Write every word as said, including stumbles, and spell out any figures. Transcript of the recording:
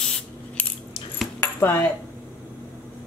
But